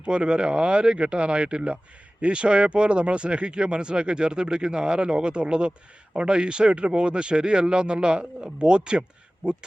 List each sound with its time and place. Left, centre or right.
0.0 s speech: right